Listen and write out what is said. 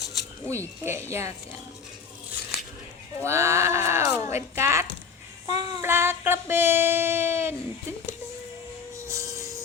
อุ้ยแกะยากจัง ว้าว เป็นการ์ด ปลากระเบนตึ้งตึ้ง